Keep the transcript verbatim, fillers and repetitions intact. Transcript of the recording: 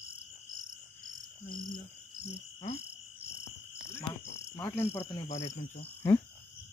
మాటలేని పడుతున్నాయి బాలు ఎటు నుంచో.